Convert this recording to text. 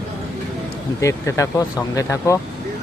দেখতে থাকো, সঙ্গে থাকো।